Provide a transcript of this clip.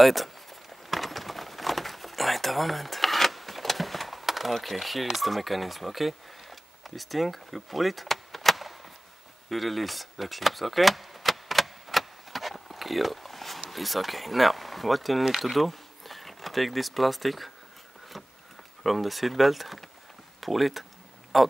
Wait a moment. Okay, here is the mechanism, okay? This thing, you pull it, you release the clips, okay? Okay, it's okay. Now, what you need to do, take this plastic from the seat belt, pull it out.